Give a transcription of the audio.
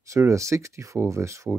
Surah 64 verse 14.